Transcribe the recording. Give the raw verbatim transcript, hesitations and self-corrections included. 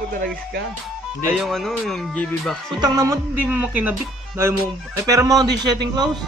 Taragis ka. Hindi. Ay, yung ano, yung G B box. Putang naman, hindi mo makinabit. Dahil mo, ay, pero mo hindi setting close.